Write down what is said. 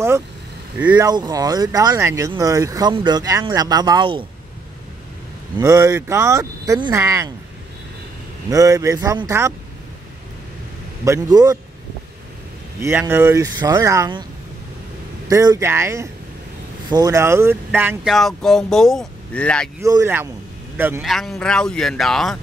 Bớt lâu khỏi đó là những người không được ăn là bà bầu, người có tính hàn, người bị phong thấp, bệnh gút và người sỏi thận, tiêu chảy, phụ nữ đang cho con bú là vui lòng đừng ăn rau dền đỏ.